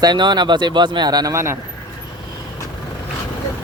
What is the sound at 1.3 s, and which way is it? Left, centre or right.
Speech, right.